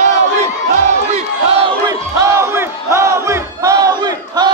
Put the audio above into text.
하위 하위 하위 하위 하위 하위.